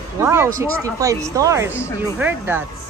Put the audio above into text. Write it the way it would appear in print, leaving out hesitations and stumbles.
Wow, 65 stars. You heard that.